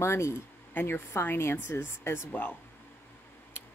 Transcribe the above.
Money and your finances as well.